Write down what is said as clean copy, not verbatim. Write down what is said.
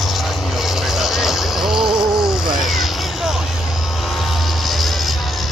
Oh, velho.